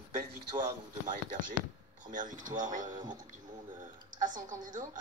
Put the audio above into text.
Belle victoire donc, de Marielle Berger, première victoire en Coupe du Monde. À San Candido.